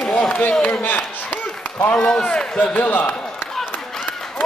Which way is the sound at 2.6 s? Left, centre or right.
Left.